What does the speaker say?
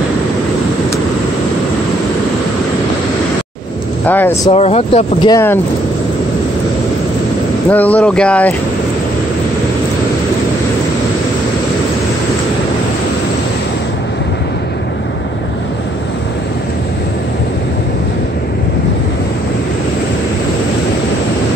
All right, so we're hooked up again. Another little guy.